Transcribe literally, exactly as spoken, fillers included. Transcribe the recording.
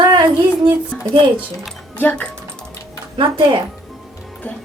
Різні речі. Як? На те. Те.